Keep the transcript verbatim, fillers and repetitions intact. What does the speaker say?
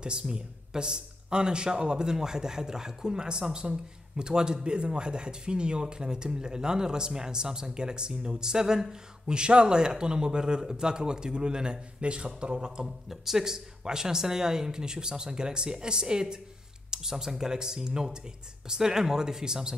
تسميه. بس أنا ان شاء الله بإذن واحد أحد راح أكون مع سامسونج متواجد بإذن واحد أحد في نيويورك لما يتم الإعلان الرسمي عن سامسونج جالكسي نوت سبعة، وان شاء الله يعطونا مبرر بذاك الوقت يقولوا لنا ليش خطروا رقم نوت ستة، وعشان السنة الجاية يمكن نشوف سامسونج جالكسي اس ثمانية وسامسونج جالكسي نوت ثمانية. بس للعلم already في سامسونج.